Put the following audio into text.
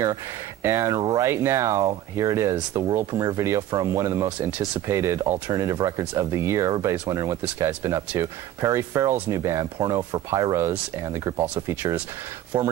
And right now, here it is, the world premiere video from one of the most anticipated alternative records of the year. Everybody's wondering what this guy's been up to. Perry Farrell's new band, Porno for Pyros, and the group also features former